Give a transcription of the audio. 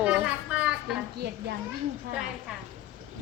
น่ารักมาก เป็นเกียรติอย่างยิ่งค่ะ ใช่ค่ะ